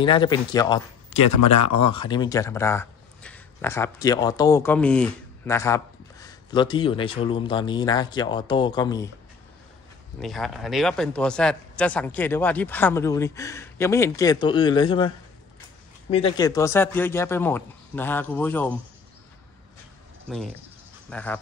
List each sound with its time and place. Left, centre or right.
0.0 s speech: centre
1.5 s speech: left
1.9 s speech: centre
10.2 s speech: centre
20.2 s speech: centre